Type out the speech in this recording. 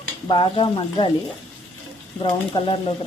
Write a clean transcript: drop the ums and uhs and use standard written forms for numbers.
బాగా మగ్గాలి, బ్రౌన్ కలర్లోకి.